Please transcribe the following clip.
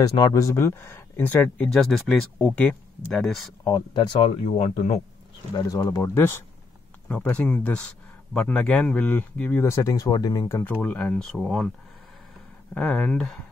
Is not visible. Instead, it just displays OK. That is all. That's all you want to know. So that is all about this. Now pressing this button again will give you the settings for dimming control and so on. And